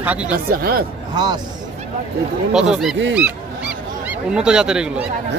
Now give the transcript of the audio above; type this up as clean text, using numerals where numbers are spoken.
হাঁস। হাঁস কত? উন্নত জাতের এগুলো।